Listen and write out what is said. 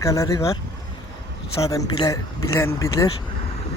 Galeri var. Zaten bilen bilir.